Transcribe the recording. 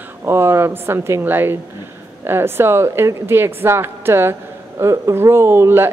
or something like. So the exact role.